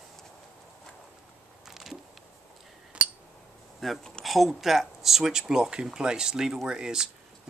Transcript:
Now hold that switch block in place, leave it where it is.